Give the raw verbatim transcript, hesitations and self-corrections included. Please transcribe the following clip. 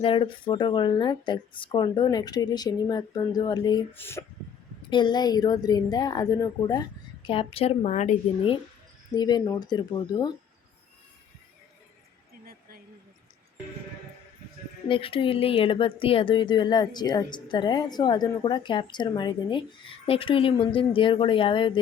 ಒಂದೆರಡು ಫೋಟೋಗಳನ್ನ ತೆಗೆಸ್ಕೊಂಡು ನೆಕ್ಸ್ಟ್ ಇಲ್ಲಿ ಶನಿ ಮಹಾತ್ಮಂದು ಅಲ್ಲಿ ಎಲ್ಲ ಇರೋದ್ರಿಂದ ಅದನ್ನು ಕೂಡ ಕ್ಯಾಪ್ಚರ್ ಮಾಡಿದ್ದೀನಿ, ನೀವೇ ನೋಡ್ತಿರ್ಬೋದು. ನೆಕ್ಸ್ಟು ಇಲ್ಲಿ ಎಳಬತ್ತಿ ಅದು ಇದು ಎಲ್ಲ ಹಚ್ಚಿ ಹಚ್ತಾರೆ, ಸೊ ಅದನ್ನು ಕೂಡ ಕ್ಯಾಪ್ಚರ್ ಮಾಡಿದ್ದೀನಿ. ನೆಕ್ಸ್ಟು ಇಲ್ಲಿ ಮುಂದಿನ ದೇವ್ರುಗಳು ಯಾವ್ಯಾವ.